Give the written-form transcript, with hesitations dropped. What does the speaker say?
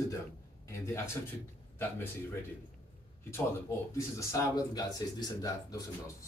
Them, and they accepted that message readily. He told them, "Oh, this is the Sabbath. God says this and that, those and those."